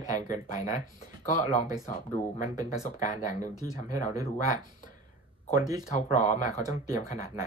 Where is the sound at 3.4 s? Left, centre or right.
Centre.